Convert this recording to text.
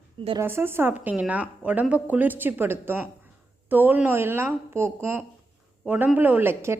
இந்த ரசம் சாப்பிட்டிங்கன்னா உடம்பை குளிர்ச்சிப்படுத்தும், தோல் நோயெல்லாம் போக்கும், உடம்புல உள்ள கெட்ட